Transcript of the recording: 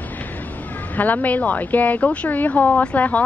係啦，未來嘅 grocery hauls 咧，可能。